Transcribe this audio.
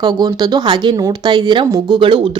ಆಗುವಂಥದ್ದು. ಹಾಗೆ ನೋಡ್ತಾ ಇದ್ದೀರಾ, ಮೊಗ್ಗುಗಳು.